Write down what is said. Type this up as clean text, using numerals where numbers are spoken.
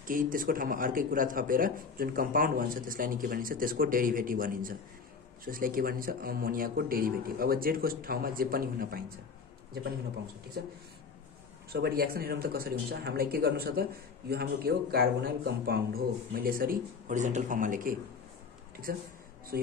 केही त्यसको ठाउँमा अर्कै कुरा थपेर जुन कम्पाउन्ड भन्छ, त्यसलाई नै के भनिन्छ? त्यसको डेरिभेटिभ भनिन्छ। सो यसलाई के भनिन्छ? अमोनियाको डेरिभेटिभ। अब जेडको ठाउँमा जे पनि हुन पाइन्छ, जे पनि हुन पाउँछ, ठिक छ। सो अब रियाक्सन हेरौँ त कसरी हुन्छ। हामीलाई के गर्नु छ त? यो हाम्रो के हो? कार्बोनाइल कम्पाउन्ड हो। मैले यसरी होरिजेन्टल फर्ममा लेखेँ, ठिक छ। सो।